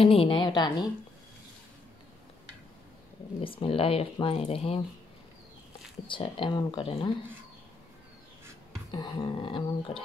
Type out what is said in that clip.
নিই নাই, ওটা আনি। বিসমিল্লাহির রহমানির রহিম। আচ্ছা, এমন করে না, হ্যাঁ এমন করে।